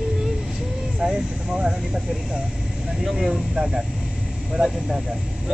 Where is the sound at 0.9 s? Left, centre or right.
Centre.